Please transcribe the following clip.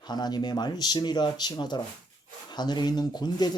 하나님의 말씀이라 칭하더라. 하늘에 있는 군대들.